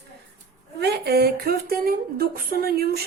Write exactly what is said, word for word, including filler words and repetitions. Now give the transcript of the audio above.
Ve e, köftenin dokusunun yumuşak.